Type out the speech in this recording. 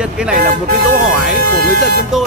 Cái này là một cái dấu hỏi của người dân chúng tôi.